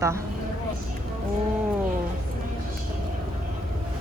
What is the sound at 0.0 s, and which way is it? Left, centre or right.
Speech, centre.